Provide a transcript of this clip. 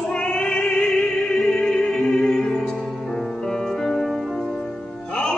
How